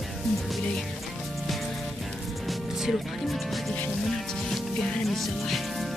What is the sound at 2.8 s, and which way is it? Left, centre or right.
Speech, centre.